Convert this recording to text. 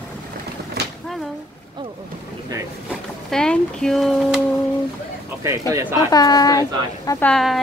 Hello. Oh. Okay. Thank you. OK，多謝晒。拜拜。多謝晒。拜拜。